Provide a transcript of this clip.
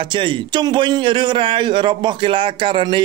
ជ័យ។ ជុំវិញរឿងរ៉ាវរបស់កីឡាករនី